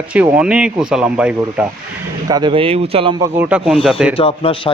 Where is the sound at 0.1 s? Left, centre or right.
Centre.